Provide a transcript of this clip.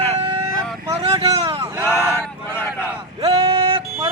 मराठा. एक.